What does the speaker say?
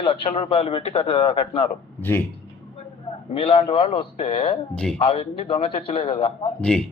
లక్షల రూపాయలు పెట్టి కట్టినారు. జీ. మీలాంటి వాళ్ళు వస్తే జీ. అవన్నీ దొంగ చర్చిలే కదా. జీ.